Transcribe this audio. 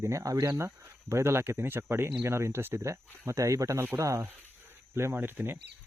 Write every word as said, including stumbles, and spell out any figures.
ಆ ವಿಡಿಯೋನ ಬಯೋದಲ್ಲಿ ಹಾಕಿರ್ತೀನಿ, ಚೆಕ್ ಮಾಡಿ ನಿಮ್ಗೆ ಏನಾದ್ರು ಇಂಟ್ರೆಸ್ಟ್ ಇದ್ದರೆ. ಮತ್ತು ಐ ಬಟನಲ್ಲಿ ಕೂಡ ಪ್ಲೇ ಮಾಡಿರ್ತೀನಿ.